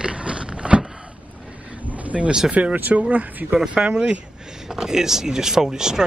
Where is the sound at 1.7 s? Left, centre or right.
Right.